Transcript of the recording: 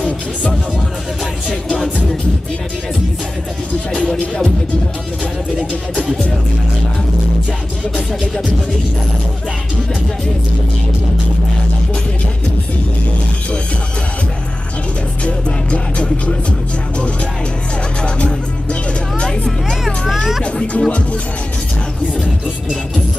Check 1 2. Mina-mina sini sana tapi ku cari wanita. With guna am negara beda kena ku. Tak bukan masalah tapi Malaysia. Tak cari. Aku tak suka bla bla, tapi ku rasa macam botai. Lain suka tapi gua pun aku 100%.